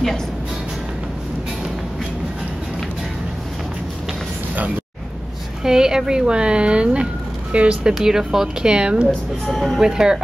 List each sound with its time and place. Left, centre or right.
5.6 s speech: centre
7.9 s speech: centre
9.5 s speech: centre
9.8 s speech: centre